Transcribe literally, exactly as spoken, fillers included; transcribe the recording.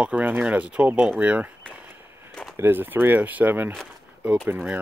Walk around here, it has a twelve bolt rear. It is a three oh seven open rear.